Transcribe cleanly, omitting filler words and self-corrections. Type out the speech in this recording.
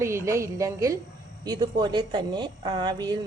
ഇല ഇല്ലെങ്കിൽ ഇതുപോലെ തന്നെ ആവിയിൽ.